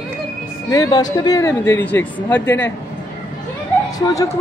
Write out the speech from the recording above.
Ne, başka bir yere mi deneyeceksin? Hadi dene. Çocuklar.